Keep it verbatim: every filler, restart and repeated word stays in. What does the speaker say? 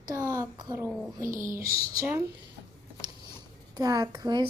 Так, кругліше. Так, ви.